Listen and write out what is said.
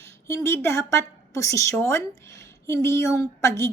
Hindi dapat posisyon, hindi yung pagiging